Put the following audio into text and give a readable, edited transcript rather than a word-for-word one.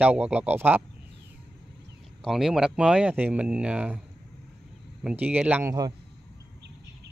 Hoặc là cọ Pháp. Còn nếu mà đất mới thì mình chỉ gãy lăn thôi.